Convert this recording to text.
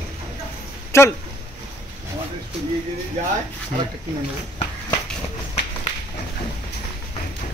চল। আমাদের সরিয়ে যদি যায় আর একটা কিনে নেবো।